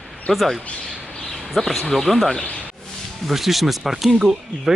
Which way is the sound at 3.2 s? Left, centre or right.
Centre.